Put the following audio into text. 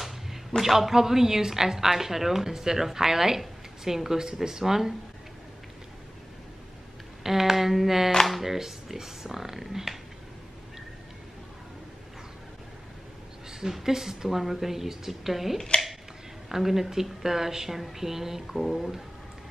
which I'll probably use as eyeshadow instead of highlight. Same goes to this one. And then there's this one. So this is the one we're gonna use today. I'm gonna take the Champagne Gold.